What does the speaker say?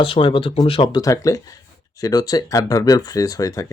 সময়বোধক কোনো শব্দ থাকলে সেটা হচ্ছে অ্যাডভার্বিয়াল ফ্রেজ হয়ে থাকে।